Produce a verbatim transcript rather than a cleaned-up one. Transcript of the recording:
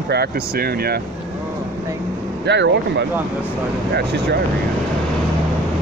Practice soon, yeah. Oh, thank you. Yeah, you're welcome, bud. On this side. Yeah, she's driving. Yeah.